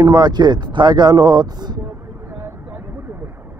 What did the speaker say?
Market, Taganot.